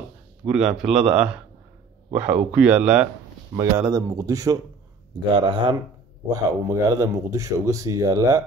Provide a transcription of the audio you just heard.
Gurigan villada ah waxa uu ku yaalaa magaalada Muqdisho, gaar ahaan waxa uu magaalada Muqdisho uga sii yaalaa.